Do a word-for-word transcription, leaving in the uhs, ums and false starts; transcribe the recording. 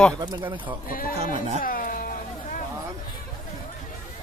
แป๊บนึงแป๊บนึงขอขอขอข้ามหน่อยนะ